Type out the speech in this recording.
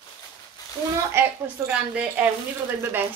Uno è questo grande, è un libro del bebè.